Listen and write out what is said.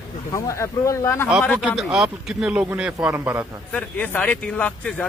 हम अप्रूवल लाना हमारा काम नहीं है। आप कितने लोगों ने ये फॉर्म भरा था? सर, ये 3.5 लाख से ज्यादा।